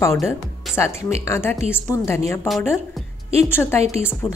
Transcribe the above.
Powder, साथ ही में आधा टीस्पून धनिया पाउडर, 1/4 टीस्पून।